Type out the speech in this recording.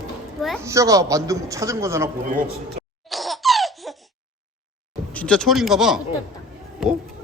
왜? 시아가 만든 찾은 거잖아, 고등어. 진짜 철인가 봐. 어?